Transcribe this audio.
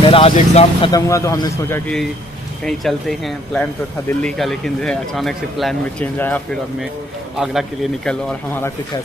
मेरा आज एग्ज़ाम ख़त्म हुआ तो हमने सोचा कि कहीं चलते हैं। प्लान तो था दिल्ली का, लेकिन जो है अचानक से प्लान में चेंज आया, फिर अब मैं आगरा के लिए निकल और हमारा कुछ।